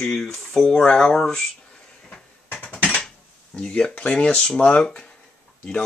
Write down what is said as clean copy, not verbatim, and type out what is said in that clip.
You 4 hours. You get plenty of smoke. You don't.